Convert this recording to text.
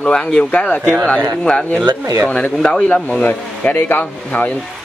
Đồ ăn gì một cái là kêu nó làm gì cũng làm chứ. Con này nó cũng đói lắm mọi người. Ra đi con, hồi.